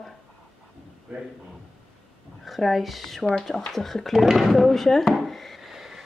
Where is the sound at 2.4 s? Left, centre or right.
Centre.